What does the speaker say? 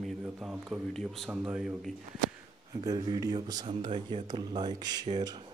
उम्मीद करता हूँ आपको वीडियो पसंद आई होगी। अगर वीडियो पसंद आई है तो लाइक, शेयर।